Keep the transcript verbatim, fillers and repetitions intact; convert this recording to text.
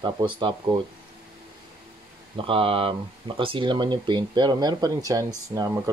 Tapos top coat. Naka, nakaseal naman yung paint, pero meron pa rin chance na magkaroon.